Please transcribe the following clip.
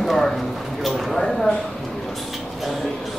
Garden can go right about here. And